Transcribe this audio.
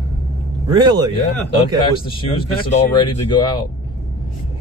Really? Yeah. Okay. Unpacks the shoes, gets it all ready to go out.